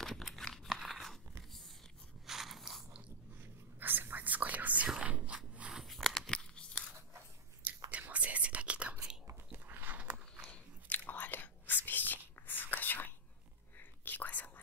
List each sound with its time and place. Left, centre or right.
0.0 s crumpling: centre
2.2 s biting: centre
3.8 s whispering: right
4.8 s a sound: centre
5.8 s a sound: centre
7.6 s whispering: right
9.3 s biting: right
10.5 s biting: left
13.7 s whispering: left